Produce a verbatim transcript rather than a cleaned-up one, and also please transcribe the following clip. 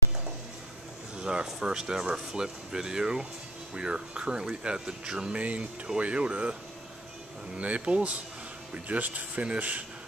This is our first ever flip video. We are currently at the Germain Toyota in Naples. We just finished.